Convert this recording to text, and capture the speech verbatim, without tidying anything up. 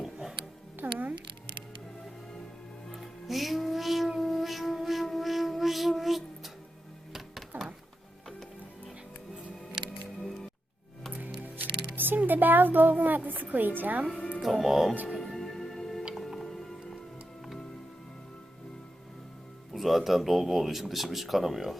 Tamam. Tamam. Şimdi beyaz dolgu maddesi koyacağım. Tamam. Bu zaten dolgu olduğu için dışı bir kanamıyor.